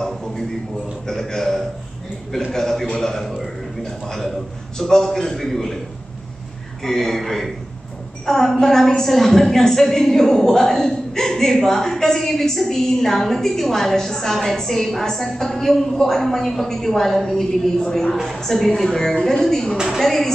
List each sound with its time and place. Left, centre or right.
0.0 s a man's voice: centre
6.8 s a woman's voice: centre
17.7 s a woman's voice: left
18.2 s a woman's voice: centre